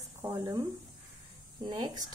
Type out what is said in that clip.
Column. Next.